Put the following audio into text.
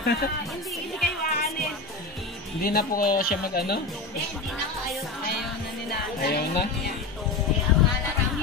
Hindi kayo aalis. Hindi na po siya mag-ano? Hindi na ako, ayaw na nila. Ayaw na.